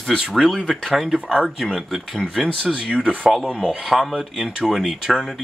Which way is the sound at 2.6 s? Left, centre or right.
Centre.